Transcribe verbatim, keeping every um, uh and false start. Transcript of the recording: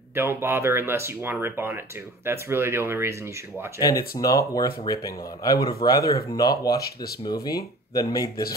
Don't bother unless you want to rip on it too. That's really the only reason you should watch it. And it's not worth ripping on. I would have rather have not watched this movie than made this.